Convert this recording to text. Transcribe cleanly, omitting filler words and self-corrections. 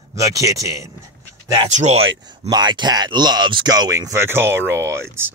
The kitten. That's right, my cat loves going for car rides.